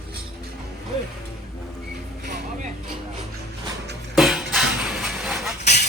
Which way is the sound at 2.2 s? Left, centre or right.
Right.